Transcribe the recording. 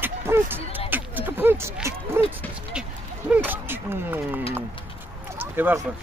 Oké, wacht even.